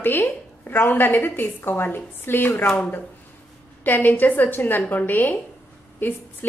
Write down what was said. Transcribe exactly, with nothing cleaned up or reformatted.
Round అనేది తీసుకోవాలి. Slew round ten inches వచ్చింది అనుకోండి, ఈ స్లీవ్.